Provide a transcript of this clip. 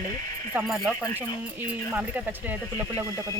ఈ సమ్మర్లో కొంచెం ఈ మామిడికాయ పచ్చడి అయితే పుల్ల పుల్లగా ఉంటే కొంచెం.